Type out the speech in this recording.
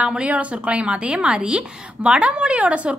மொழியோட சொற்களையும். அதே மாதிரி வடமொழியோட